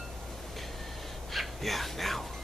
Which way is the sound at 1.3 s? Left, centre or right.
Centre.